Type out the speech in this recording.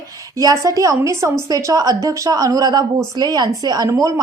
यासाठी अवनी संस्थेच्या अध्यक्षा अनुराधा भोसले यांचे अनमोल.